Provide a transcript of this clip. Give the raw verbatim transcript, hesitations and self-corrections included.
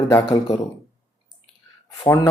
દાખલ કરો. ફોન.